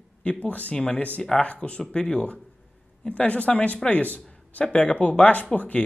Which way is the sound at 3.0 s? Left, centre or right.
Left.